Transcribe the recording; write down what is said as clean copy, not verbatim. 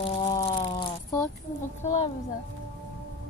Salak kız bakıyorlar bize.